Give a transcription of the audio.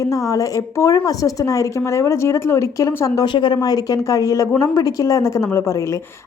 ആൾ എപ്പോഴും അസ്വസ്ഥനായിരിക്കും, അതേപോലെ ജീവിതത്തിൽ ഒരിക്കലും സന്തോഷകരമായിരിക്കാൻ കഴിയില്ല, ഗുണം പിടിക്കില്ല എന്നൊക്കെ നമ്മൾ പറയില്ലേ.